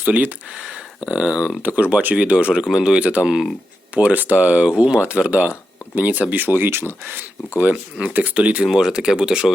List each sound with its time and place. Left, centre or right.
0.0 s speech: right
0.5 s speech: centre
1.6 s speech: right; by 3.5 s centre
3.9 s speech: right
8.0 s speech: right
8.6 s speech: centre